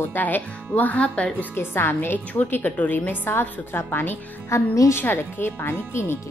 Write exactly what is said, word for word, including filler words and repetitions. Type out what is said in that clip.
होता है वहाँ पर उसके सामने एक छोटी कटोरी में साफ सुथरा पानी हमेशा रखे पानी पीने के।